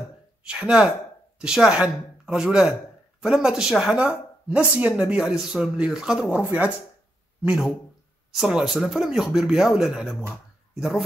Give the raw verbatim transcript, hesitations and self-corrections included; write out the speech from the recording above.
شحناء، تشاحن رجلان، فلما تشاحنا نسي النبي عليه الصلاة والسلام ليلة القدر ورفعت منه صلى الله عليه وسلم، فلم يخبر بها ولا نعلمها. إذا.